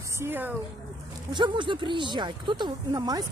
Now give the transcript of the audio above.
Все уже можно приезжать. Кто-то на майские.